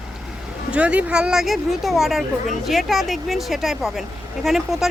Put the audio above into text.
যদি ভাল লাগে দ্রুত অর্ডার করবেন, যেটা দেখবেন সেটাই পাবেন। এখানে।